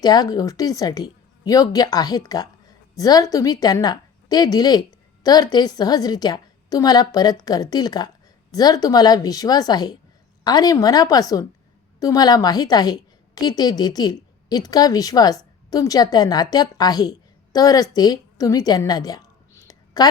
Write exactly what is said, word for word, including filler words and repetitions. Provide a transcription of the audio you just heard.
त्या गोष्टींसाठी योग्य आहेत का? जर तुम्ही त्यांना ते दिलेत तर ते सहजरित्या तुम्हाला परत करतील का? जर तुम्हाला विश्वास आहे आणि मनापासून तुम्हाला माहीत आहे की ते देतील, इतका विश्वास तुमच्या त्या नात्यात आहे, तरच ते तुम्ही त्यांना द्या. कारण.